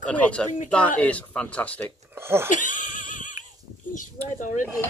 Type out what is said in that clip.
And hotter. That is fantastic. He's red already.